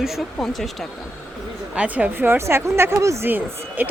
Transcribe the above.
250 টাকা। আচ্ছা ভিউয়ার্স, এখন দেখাবো জিন্স। এটা।